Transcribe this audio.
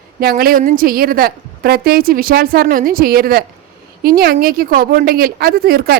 ഞങ്ങളെ ഒന്നും ചെയ്യരുത്, പ്രത്യേകിച്ച് വിശാൽ സാറിനെ ഒന്നും ചെയ്യരുത്. ഇനി അങ്ങേക്ക് കോപമുണ്ടെങ്കിൽ അത് തീർക്കാൻ.